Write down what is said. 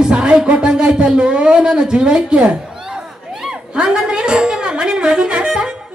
ಸಹಾಯ ಕೊಟ್ಟಂಗಾಯ್ತಲ್ಲೋ ನನ್ನ ಜೀವಕ್ಕೆ. ಹಂಗಂದ್ರೆ ಏನು ಸತ್ಯಮ್ಮ ಮನಿನ ಮಾತಿನ ಅರ್ಥ?